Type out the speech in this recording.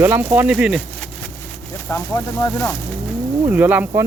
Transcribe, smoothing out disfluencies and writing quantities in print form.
เหลือลำคอนนี่พี่นี่ เก็บตามค้อนจักหน่อยพี่น้อง โอ้เหลือลำคอน